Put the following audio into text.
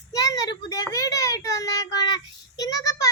ഞാനൊരു പുതിയ വീഡിയോ ആയിട്ട് വന്നേക്കാണ്. ഇന്നത്തെ.